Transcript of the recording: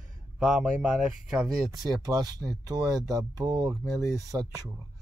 Vamo ima nekakav WC plastični, to je da Bog mili sačuva.